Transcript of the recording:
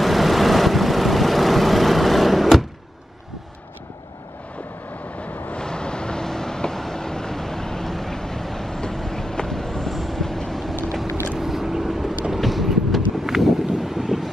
(no speech)